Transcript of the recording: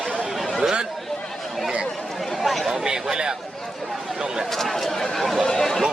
เพื่อน เอาเมฆไว้แล้ว ลงแล้ว ลง